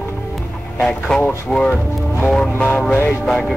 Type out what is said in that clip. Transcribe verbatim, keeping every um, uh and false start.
That colt's worth more than my raise by a good.